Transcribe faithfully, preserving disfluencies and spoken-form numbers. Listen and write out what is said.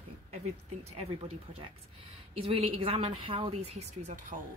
Everything to Everybody project is really examine how these histories are told.